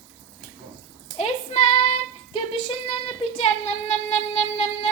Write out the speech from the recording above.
Esmer, göbüşünden öpeceğim. Nam nam nam nam nam.